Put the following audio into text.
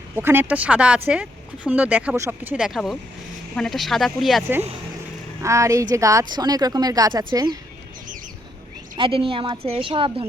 ওখানে একটা সাদা আছে, খুব সুন্দর দেখাবো, সব কিছুই দেখাবো। ওখানে একটা সাদা কুড়ি আছে। আর এই যে গাছ, অনেক রকমের গাছ আছে, অ্যাডেনিয়াম আছে, সব ধরনের।